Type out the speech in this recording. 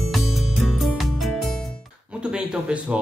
Muito bem, então, pessoal.